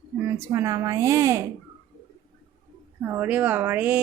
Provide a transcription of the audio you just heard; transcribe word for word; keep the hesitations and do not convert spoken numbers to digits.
সোনা মায়ের, ওরে বাবা রে।